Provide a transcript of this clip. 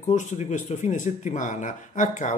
Corso di questo fine settimana a causa